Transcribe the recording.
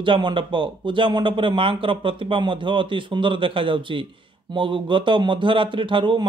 ପୂଜା ମଣ୍ଡପରେ ମାଙ୍କର ପ୍ରତିମା ମଧ୍ୟ ଅତି ସୁନ୍ଦର ଦେଖାଯାଉଛି। ଗତ ମଧ୍ୟରାତ୍ରି ଠାରୁ।